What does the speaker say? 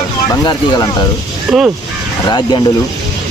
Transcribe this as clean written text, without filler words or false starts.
బంగారు తీగలు అంటారు, రాగి గండలు.